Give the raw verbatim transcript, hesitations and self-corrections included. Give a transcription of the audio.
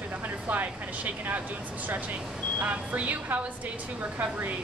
The hundred fly, kind of shaking out, doing some stretching. Um, for you, how is day two recovery?